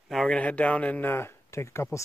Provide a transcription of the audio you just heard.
Now we're going to head down and take a couple